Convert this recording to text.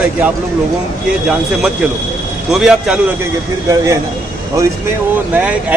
है कि आप लोग लोगों के जान से मत खेलो, तो भी आप चालू रखेंगे फिर ये है ना। और इसमें वो नया एक।